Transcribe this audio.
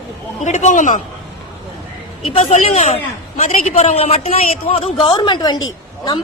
இங்கிட்டு போங்கம்மா. இப்ப சொல்லுங்க, மதுரைக்கு போறவங்கள மட்டும் தான் ஏத்துவோம், அதுவும் கவர்மெண்ட் வண்டி.